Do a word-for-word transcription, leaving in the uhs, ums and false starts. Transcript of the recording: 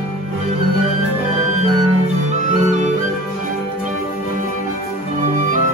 (no speech)